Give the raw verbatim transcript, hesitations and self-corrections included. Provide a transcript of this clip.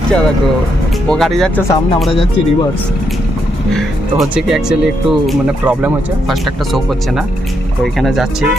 আচ্ছা দেখো, ও গাড়ি যাচ্ছে সামনে, আমরা যাচ্ছি রিভার্স। তো হচ্ছে কি, অ্যাকচুয়ালি একটু মানে প্রবলেম হচ্ছে, ফার্স্ট একটা শো করছে না, তো এখানে যাচ্ছি।